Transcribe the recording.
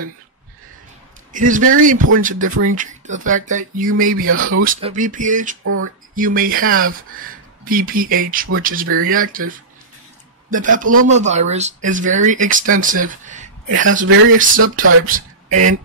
It is very important to differentiate the fact that you may be a host of VPH or you may have VPH, which is very active. The papillomavirus is very extensive. It has various subtypes and